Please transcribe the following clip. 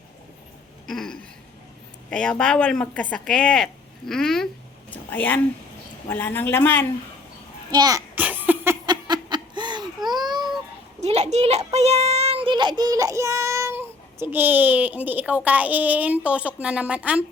Kaya bawal magkasakit. So, ayan. Wala nang laman. Yeah. Dila-dila pa yan. Dila-dila yan. Sige, hindi ikaw kain. Tusok na naman ang